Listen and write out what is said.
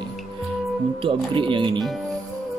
Untuk upgrade yang ini.